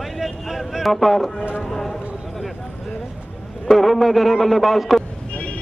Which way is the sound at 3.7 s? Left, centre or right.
Centre.